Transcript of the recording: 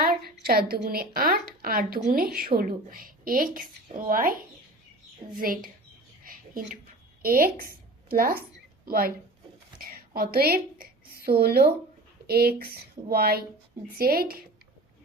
4 দুগুণে 8, 8 দুগুণে 16, X Y Z into X plus Y। অতএব 16 x Y Z.